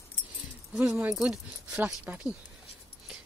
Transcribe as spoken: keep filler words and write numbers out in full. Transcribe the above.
Who's my good fluffy puppy?